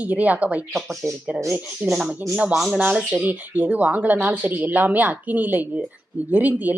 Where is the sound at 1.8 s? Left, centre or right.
Centre.